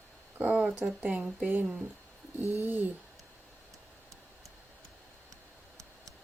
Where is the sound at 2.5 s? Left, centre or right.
Right.